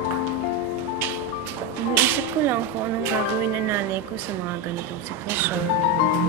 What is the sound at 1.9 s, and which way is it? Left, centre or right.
Speech, right.